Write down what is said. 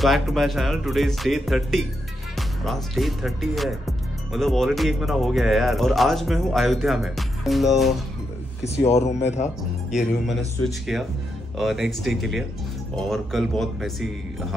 Back to my channel. Today is day 30। आज day 30 है, मतलब ऑलरेडी एक महीना हो गया है यार। और आज मैं हूँ अयोध्या में। कल किसी और रूम में था, ये रूम मैंने स्विच किया नेक्स्ट डे के लिए। और कल बहुत मेसी।